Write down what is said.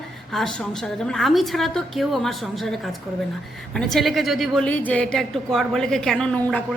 আর সংসারে যেমন আমি ছাড়া তো কেউ আমার সংসারে কাজ করবে না। মানে ছেলেকে যদি বলি যে এটা একটু কর, বলে কেন নোংরা করে।